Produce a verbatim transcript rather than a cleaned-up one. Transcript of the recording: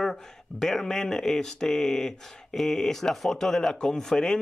Berman, este, eh, es la foto de la conferencia.